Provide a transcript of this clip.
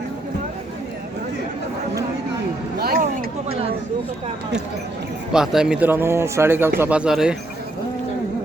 पाहताय मित्रांनो, साळेगावचा बाजार आहे.